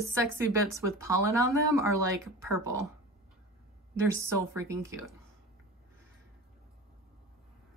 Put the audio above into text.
Sexy bits with pollen on them are like purple. They're so freaking cute.